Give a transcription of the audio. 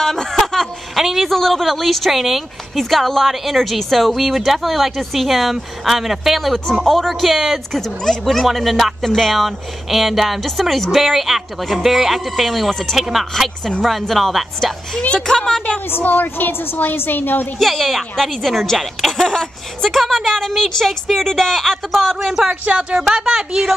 And he needs a little bit of leash training. He's got a lot of energy, so we would definitely like to see him in a family with some older kids, because we wouldn't want him to knock them down. And just somebody who's very active, like a very active family who wants to take him out hikes and runs and all that stuff. So come on down. With smaller kids, as long as they know that he's Yeah, that he's energetic. So come on down and meet Shakespeare today at the Baldwin Park Shelter. Bye-bye, beautiful.